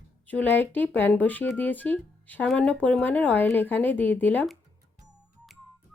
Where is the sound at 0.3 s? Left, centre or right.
Centre.